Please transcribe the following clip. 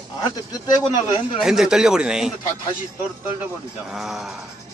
할 때 떼고 나서 핸들 핸들 떨려버리네. 핸들 다 다시 떨려버리잖아. 아.